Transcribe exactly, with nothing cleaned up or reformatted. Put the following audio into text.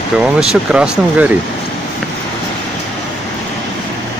Да он еще красным горит.